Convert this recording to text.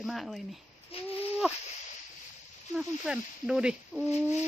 มากเลยนี่โอ้ นะเพื่อนๆดูดิโอ้